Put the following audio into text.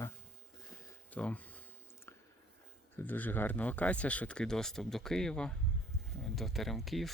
То це дуже гарна локація, швидкий доступ до Києва, до Теремків.